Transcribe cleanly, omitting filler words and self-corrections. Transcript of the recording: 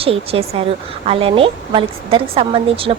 Share చేశారు. అలానే వాళ్ళిద్దరికి సంబంధించిన.